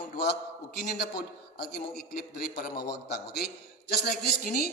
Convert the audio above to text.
Duha ug kini na pod ang imong i-clip diri para mawagtang, okay? Just like this, kini.